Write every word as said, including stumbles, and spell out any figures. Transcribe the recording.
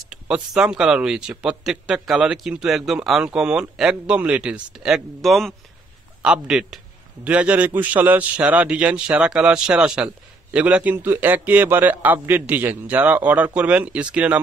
Awesome colour রয়েছে, প্রত্যেকটা কালারে কিন্তু একদম আনকমন, একদম লেটেস্ট, একদম আপডেট। দুই হাজার একুশ সালের সেরা ডিজাইন, সেরা কালার, সেরা শাল। এগুলা কিন্তু একেবারে আপডেট ডিজাইন। যারা অর্ডার করবেন স্ক্রিনে নাম্বার।